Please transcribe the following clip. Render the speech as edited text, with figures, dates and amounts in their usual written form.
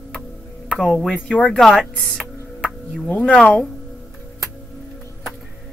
Go with your guts. You will know.